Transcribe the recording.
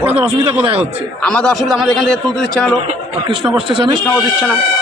আপনাদের অসুবিধা কোথায় হচ্ছে? আমাদের অসুবিধা, আমাদের এখান থেকে তুলতে দিচ্ছে না লোক। আর কৃষ্ণনগর স্টেশনে? কৃষ্ণনগর দিচ্ছে না।